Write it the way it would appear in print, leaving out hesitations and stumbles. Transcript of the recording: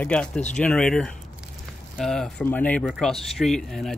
I got this generator from my neighbor across the street, and I